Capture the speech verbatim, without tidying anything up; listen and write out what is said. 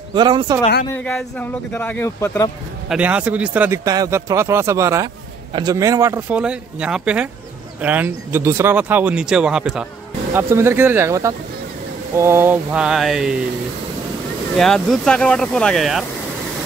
उधर हम लोग सब रहा नहीं गाइस, हम लोग इधर आ गए ऊपर तरफ। और यहाँ से कुछ इस तरह दिखता है, उधर थोड़ा थोड़ा सा बह रहा है। और जो मेन वाटरफॉल है यहाँ पे है, एंड जो दूसरा वाला था वो नीचे वहाँ पे था। अब तुम इधर किधर जाएगा बता तो। ओ भाई यहाँ दूध सागर वाटरफॉल आ गया यार।